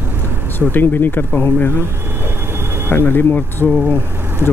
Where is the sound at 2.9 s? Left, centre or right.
Left.